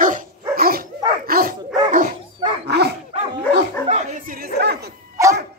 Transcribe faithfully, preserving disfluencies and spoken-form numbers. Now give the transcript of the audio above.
يا سير يا سير.